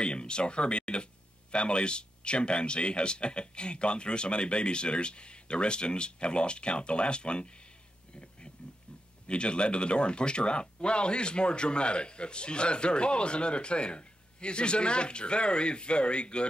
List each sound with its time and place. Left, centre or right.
0.0 s speech: left
9.3 s speech: left